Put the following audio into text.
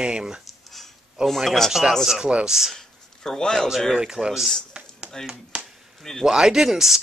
Game. Oh my gosh, that was close. For a while there, That was really close. Well, I didn't.